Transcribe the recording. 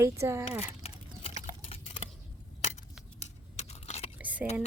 จ้า ไปแช่